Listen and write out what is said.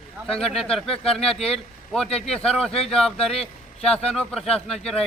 संघटनेतर्फे करण्यात येईल व त्याची सर्वस्वी जबाबदारी शासन व प्रशासनाची राहील.